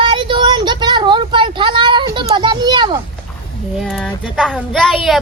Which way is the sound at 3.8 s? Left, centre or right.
Centre.